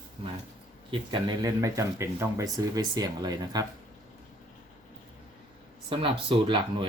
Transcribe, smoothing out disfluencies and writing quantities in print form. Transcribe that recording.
มาคิดกันเล่นๆไม่จำเป็นต้องไปซื้อไปเสี่ยงอะไรนะครับ สำหรับสูตรหลักหน่วย